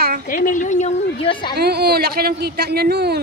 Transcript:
3 million yung Diyos. Ano? Oo, laki ng kita niya nun.